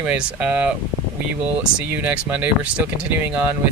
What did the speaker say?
Anyways, we will see you next Monday. We're still continuing on with